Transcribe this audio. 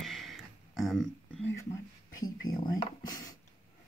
Move my pee-pee away.